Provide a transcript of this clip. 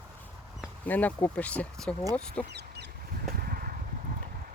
Не накупишся цього оцту.